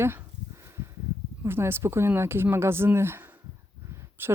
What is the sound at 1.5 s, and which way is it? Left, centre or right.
Speech, right.